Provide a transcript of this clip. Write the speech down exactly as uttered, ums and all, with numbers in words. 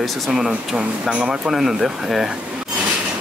있었으면은 좀 난감할 뻔했는데요. 예.